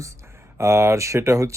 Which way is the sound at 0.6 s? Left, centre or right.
Right.